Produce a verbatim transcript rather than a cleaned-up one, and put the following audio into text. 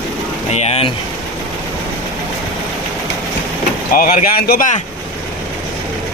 Ayan. O, kargaan ko pa.